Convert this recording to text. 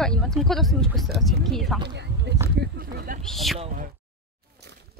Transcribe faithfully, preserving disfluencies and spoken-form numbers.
이만큼 커졌으면 좋겠어요. 제 키 이상.